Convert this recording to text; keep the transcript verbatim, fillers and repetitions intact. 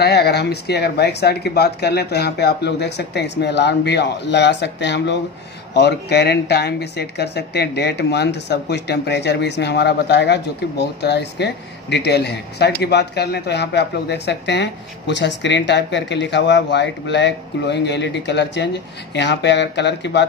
है। अगर हम इसकी अगर बैक साइड की बात कर लें तो यहाँ पे आप लोग देख सकते हैं इसमें अलार्म भी लगा सकते हैं हम लोग और करंट टाइम भी सेट कर सकते हैं, डेट, मंथ, सब कुछ, टेम्परेचर भी इसमें हमारा बताएगा, जो कि बहुत तरह इसके डिटेल है। साइड की बात कर लें तो यहाँ पे आप लोग देख सकते हैं कुछ स्क्रीन टाइप करके लिखा हुआ है, white, black, glowing L E D, colour change. यहाँ पे अगर कलर की बात।